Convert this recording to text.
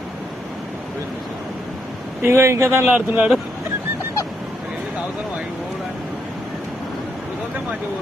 ఇగో ఇంకా దాంట్లో ఆడుతున్నాడు. ఎందుకు అవసరం? అవి పోవడానికి. ముసలితే మంచిగా.